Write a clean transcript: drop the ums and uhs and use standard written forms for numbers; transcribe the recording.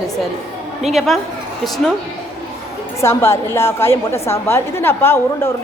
சரி. நீங்கப்பா விஷ்ணு? சாம்பார், எல்லா காயும் போட்ட சாம்பார். இது என்னப்பா உருண்டை உருண்டை?